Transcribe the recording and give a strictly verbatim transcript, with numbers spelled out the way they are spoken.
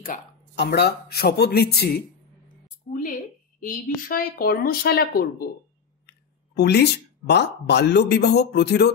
আমরা শপথ নিচ্ছি। স্কুলে এই বিষয়ে কর্মশালা করব। পুলিশ বা বাল্যবিবাহ প্রতিরোধ।